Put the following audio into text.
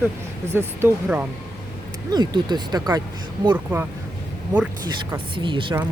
За 100 грам. Ну і тут ось така морква, моркішка свіжа.